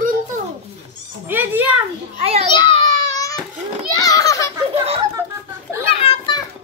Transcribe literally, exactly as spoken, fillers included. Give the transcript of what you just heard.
Beruntung. Ya diam. Ayo. Ya. Ya. Ini apa?